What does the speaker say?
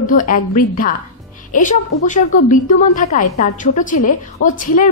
এক বৃদ্ধা। এসব উপসর্গ বিদ্যমান থাকায় তার ছোট ছেলে ও ছেলের